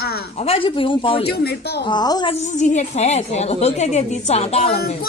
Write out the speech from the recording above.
啊，那就不用抱了。我就没抱。啊，我还是今天看一看了，我看看你长大了没。